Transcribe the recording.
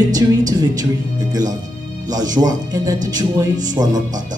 Victory to victory. Et que la joie And that the joy soit notre partage.